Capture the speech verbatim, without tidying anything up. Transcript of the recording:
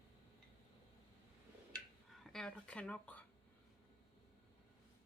이렇게 놓고.